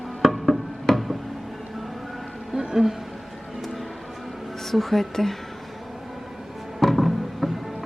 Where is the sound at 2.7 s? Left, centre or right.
Centre.